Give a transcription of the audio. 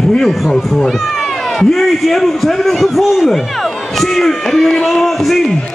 Heel groot geworden. Jeetje, ze hebben hem gevonden. Zie jullie, hebben jullie hem allemaal gezien?